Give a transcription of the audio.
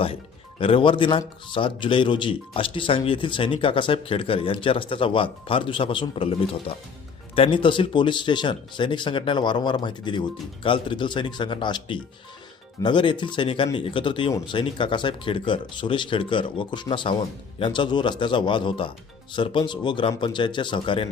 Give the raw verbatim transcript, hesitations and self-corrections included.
आहे. रविवार दिनांक सात जुलै रोजी आष्टी सांगवी येथील सैनिक काकासाहेब खेडकर यांच्या रस्त्याचा वाद फार दिवसापासून प्रलंबित होता. त्यांनी तहसील, पोलीस स्टेशन, सैनिक संघटनेला वारंवार माहिती दिली होती. काल त्रिदल सैनिक संघटना आष्टी नगर येथील सैनिकांनी एकत्रित येऊन सैनिक काकासाहेब खेडकर, सुरेश खेडकर व कृष्णा सावंत यांचा जो रस्त्याचा वाद होता, सरपंच व ग्रामपंचायतच्या सहकार्याने.